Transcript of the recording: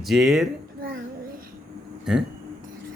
জের, হ্যাঁ।